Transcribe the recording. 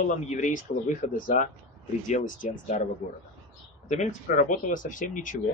Еврейского выхода за пределы стен старого города. Эта мельница проработала совсем ничего.